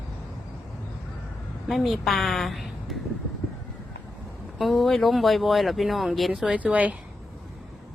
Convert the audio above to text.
ไม่มีปลา โอ้ยลมบ่อยๆเหรอพี่น้อง เย็นซวยๆ